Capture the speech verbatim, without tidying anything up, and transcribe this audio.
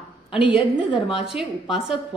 आणि यज्ञधर्माचे उपासक व्हा.